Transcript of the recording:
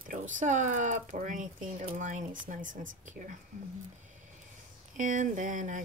Throws up or anything, the line is nice and secure. And then I